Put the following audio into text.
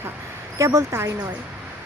কেবল তাই নয়।